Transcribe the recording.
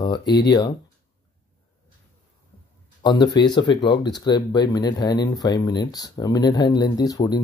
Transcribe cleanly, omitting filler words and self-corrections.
Area on the face of a clock described by minute hand in 5 minutes. A minute hand length is 14